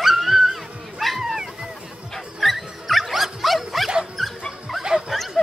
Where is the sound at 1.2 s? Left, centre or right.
Centre.